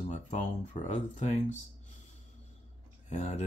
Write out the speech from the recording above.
My phone for other things, and I didn't.